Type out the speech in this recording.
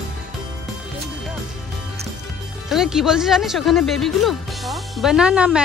তোকে কি বলছে জানিস ওখানে বেবিগুলো? বানানা।